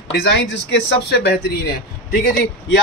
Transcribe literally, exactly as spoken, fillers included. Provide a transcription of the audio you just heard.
Design इसके सबसे बेहतरीन है, ठीक है जी। ये।